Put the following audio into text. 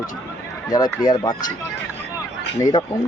উচিত যারা প্লেয়ার বাছছে। মানে এরকম।